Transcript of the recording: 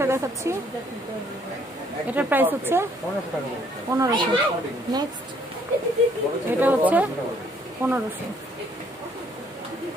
দেখাচ্ছি, এটার প্রাইস হচ্ছে 1500। নেক্সট এটা হচ্ছে 1500।